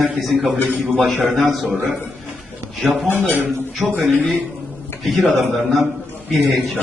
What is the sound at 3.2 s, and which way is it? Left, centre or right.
Speech, right.